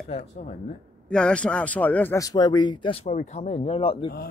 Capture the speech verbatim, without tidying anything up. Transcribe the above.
It's outside, isn't it? No, that's not outside. That's, that's where we that's where we come in. You know, like the.